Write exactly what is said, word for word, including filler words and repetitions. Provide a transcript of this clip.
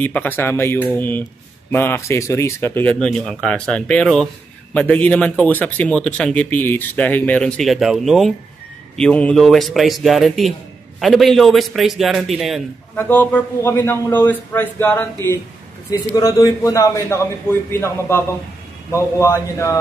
Hindi pa kasama yung mga accessories katulad nun yung angkasan. Pero madali naman kausap si Moto Tiangge P H dahil meron sila daw nung yung lowest price guarantee. Ano ba yung lowest price guarantee na yun? Nag-offer po kami ng lowest price guarantee. Sisiguraduhin po namin na kami po yung pinakamababang makukuha nyo na.